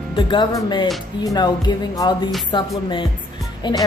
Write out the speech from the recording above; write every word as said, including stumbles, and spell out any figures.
The government, you know, giving all these supplements and